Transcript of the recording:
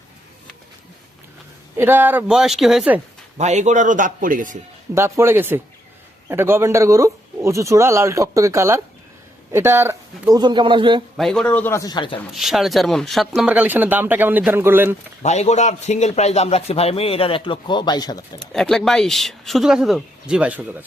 এটার বয়স কি হয়েছে? ভাই, এগোড়ারও দাঁত পড়ে গেছে। দাঁত পড়ে গেছে। এটা গভেন্ডার গরু, উঁচু চূড়া, লাল টকটকে কালার। এটার ওজন কেমন আসবে? ভাই, এগোড়ার ওজন আছে 4.5 মণ। 4.5 মন। 7 নম্বর কালেকশনের দামটা কেমন নির্ধারণ করলেন? ভাই, এগোড়ার সিঙ্গেল প্রাইস দাম রাখছি ভাই আমি এটার 1,22,000 টাকা। 1,22,000। সুযোগ আছে তো? জি ভাই, সুযোগ আছে।